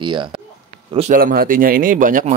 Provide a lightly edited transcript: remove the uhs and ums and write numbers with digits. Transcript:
Iya. Terus dalam hatinya ini banyak.